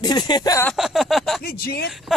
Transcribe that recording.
Legit?